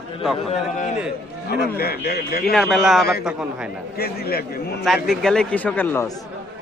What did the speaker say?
তখন কেনার বেলা আবার তখন হয় না। কেজি লাগে। চারদিক গেলে কৃষকের লস।